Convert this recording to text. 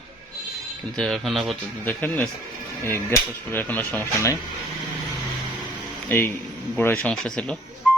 কিন্তু এখন আপাতত দেখেন এই গ্যাস পরে এখন আর সমস্যা নাই। এই গোড়ায় সমস্যা ছিল।